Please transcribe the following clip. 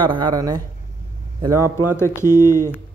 Arara, né? Ela é uma planta que